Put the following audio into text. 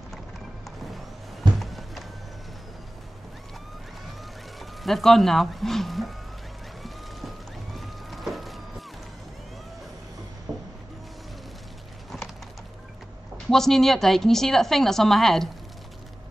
They've gone now. What's new in the update? Can you see that thing that's on my head?